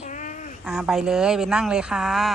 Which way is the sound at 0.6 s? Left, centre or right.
Centre.